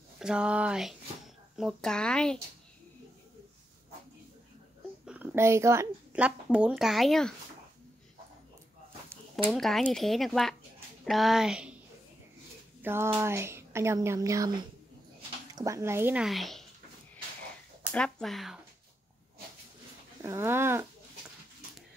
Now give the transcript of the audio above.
Rồi, một cái. Đây các bạn lắp 4 cái nhá. 4 cái như thế nha các bạn. Đây. Rồi, à, nhầm. Các bạn lấy cái này, lắp vào. Đó.